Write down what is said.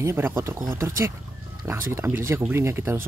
Ini pada kotor-kotor, cek. Langsung kita ambil aja goblin ya, kita langsung.